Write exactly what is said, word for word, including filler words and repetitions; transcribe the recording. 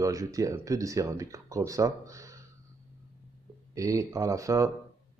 Ajouter un peu de céramique comme ça. Et à la fin.